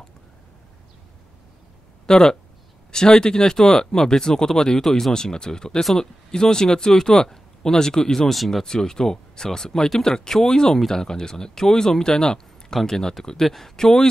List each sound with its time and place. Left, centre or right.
2.0 s speech: left